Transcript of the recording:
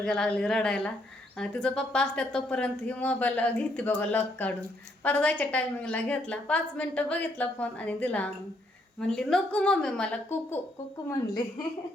लागली रडायला. तिचा पप्पा असतात तोपर्यंत ही मोबाईल घेते बघा लॉक काढून. परत जायच्या टायमिंगला घेतला, 5 मिनटं बघितला फोन आणि दिला आणून. म्हणली नको मम्मी मला कुकू कुकू म्हणली.